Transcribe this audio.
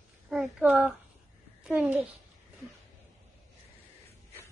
Go. Tundi.